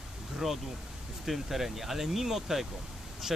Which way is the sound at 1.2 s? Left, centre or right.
Centre.